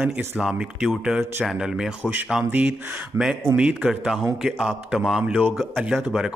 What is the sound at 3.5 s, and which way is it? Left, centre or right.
A man's voice, centre.